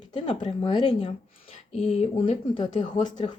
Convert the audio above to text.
Піти на примирення і уникнути тих гострих.